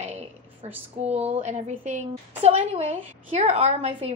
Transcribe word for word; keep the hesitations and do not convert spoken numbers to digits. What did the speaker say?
For school and everything. So anyway, here are my favorite.